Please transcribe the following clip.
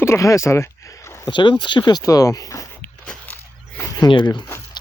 Trochę jest, ale dlaczego ten skrzypiec, to nie wiem.